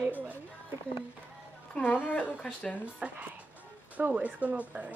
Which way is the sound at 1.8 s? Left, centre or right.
Left.